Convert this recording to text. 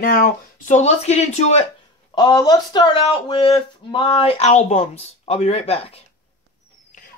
Now, so let's get into it. Let's start out with my albums. I'll be right back.